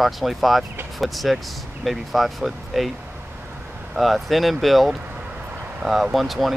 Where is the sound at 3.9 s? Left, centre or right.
Centre.